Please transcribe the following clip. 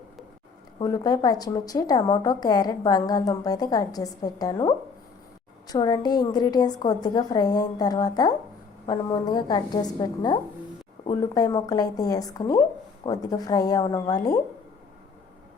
ఉల్లిపాయ, పచ్చిమిర్చి, tomato, carrot, బంగాళదుంప అయితే కట్ చేసి పెట్టాను. చూడండి, ఇంగ్రీడియంట్స్ కొద్దిగా ఫ్రై అయిన తర్వాత మనం ముందుగా కట్ చేసి పెట్టిన ఉల్లిపాయ ముక్కలు అయితే వేసుకుని కొద్దిగా ఫ్రై అవనివ్వాలి.